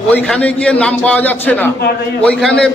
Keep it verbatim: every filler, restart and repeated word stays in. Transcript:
ওইখানে গিয়ে নাম পাওয়া যাচ্ছে না, ওইখানে।